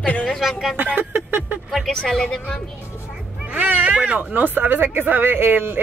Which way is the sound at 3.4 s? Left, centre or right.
Right.